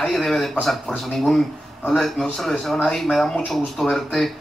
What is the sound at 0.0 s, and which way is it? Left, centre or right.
Speech, centre.